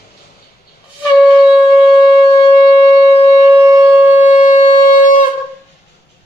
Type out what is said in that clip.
(no speech)